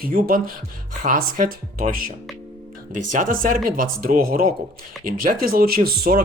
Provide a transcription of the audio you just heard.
Cuban, Hashead тощо. 10 серпня 2022 року. Injective залучив 40